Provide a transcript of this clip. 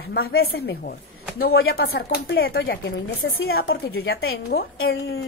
Más veces mejor. No voy a pasar completo ya que no hay necesidad porque yo ya tengo el